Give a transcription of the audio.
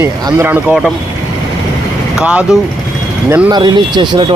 అందరూ అనుకోవటం కాదు. నిన్న రిలీజ్ చేసినటువంటి.